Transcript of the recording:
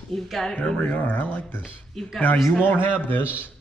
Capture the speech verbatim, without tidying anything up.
You've got it. There we are. I like this. Now You've got your you won't have this.